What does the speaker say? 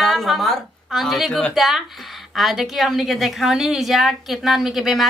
हमार अंजलि गुप्ता। आ देखिए हमनी के देखावनी ही जा कितना आदमी के बीमार।